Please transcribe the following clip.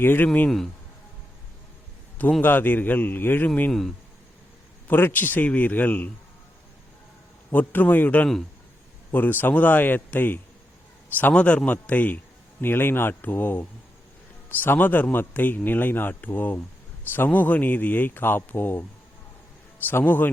எழுமின், தூங்காதீர்கள், எழுமின், புரட்சி செய்வீர்கள். ஒற்றுமையுடன் ஒரு சமுதாயத்தை, சமதர்மத்தை நிலைநாட்டுவோம். சமதர்மத்தை நிலைநாட்டுவோம். சமூக நீதியை காப்போம். சமூக.